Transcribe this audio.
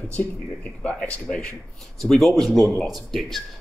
Particularly they think about excavation. So we've always run lots of digs.